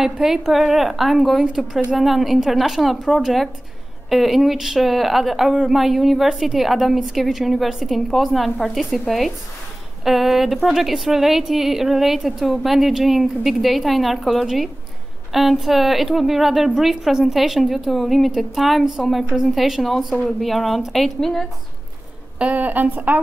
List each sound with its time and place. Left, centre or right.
0.0 s a woman's voice: centre
10.0 s a woman's voice: centre
22.4 s a woman's voice: right